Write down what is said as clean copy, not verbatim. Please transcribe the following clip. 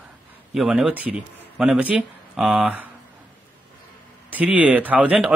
यो भनेको 3 भनेपछि 3000।